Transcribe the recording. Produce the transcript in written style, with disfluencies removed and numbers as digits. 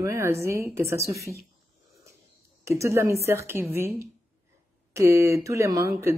A dit que ça suffit, que toute la misère qu'il vit, que tous les manques.